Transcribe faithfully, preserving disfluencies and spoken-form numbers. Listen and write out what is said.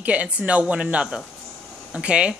Getting to know one another. Okay?